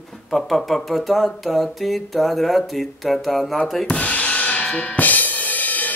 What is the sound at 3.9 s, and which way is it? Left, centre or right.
Drum kit, left.